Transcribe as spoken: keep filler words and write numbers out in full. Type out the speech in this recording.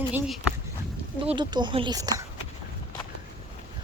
Ні, ні. Йду до того ліфта.